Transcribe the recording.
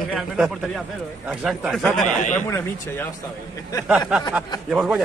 Almenys porteria a zero, eh? Exacte. Fem una mitja, ja està bé. Llavors guanya.